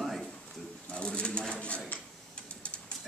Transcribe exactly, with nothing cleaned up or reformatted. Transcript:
Night, I would have been Michael Knight.